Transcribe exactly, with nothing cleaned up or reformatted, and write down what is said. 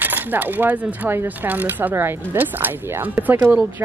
That was until I just found this other idea, this idea. It's like a little